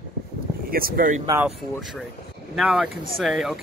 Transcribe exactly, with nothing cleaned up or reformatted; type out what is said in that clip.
It gets very mouth-watering. Now I can say, okay,